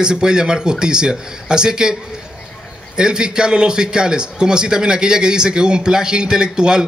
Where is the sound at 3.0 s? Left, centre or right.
Centre.